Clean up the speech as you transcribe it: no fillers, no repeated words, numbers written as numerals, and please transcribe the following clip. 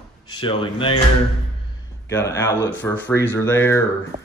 Shelving there. Got an outlet for a freezer there, or